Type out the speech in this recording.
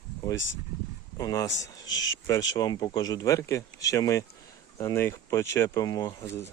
Ось у нас перше вам покажу дверки, ще ми на них почепимо.